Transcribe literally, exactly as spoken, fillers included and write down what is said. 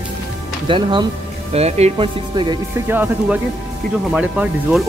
Then हम eight point six पे गए। इससे क्या अखज़ हुआ कि कि जो हमारे पास डिजोल्व।